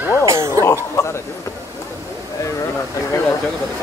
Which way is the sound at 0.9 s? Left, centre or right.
Left.